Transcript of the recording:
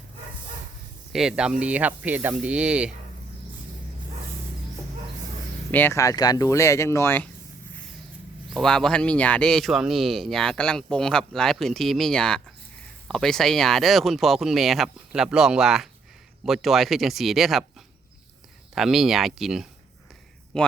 เพศดำดีครับ เพศดำดี แม่ขาดการดูแลจักหน่อย เพราะว่าบ่ทันมีหญ้าเด้ ช่วงนี้หญ้ากำลังปงครับ หลายพื้นที่มีหญ้า เอาไปใส่หญ้าเด้อคุณพ่อคุณแม่ครับ รับรองว่าบ่จ่อยคือจั่งซี้เด้ครับ ถ้ามีหญ้ากิน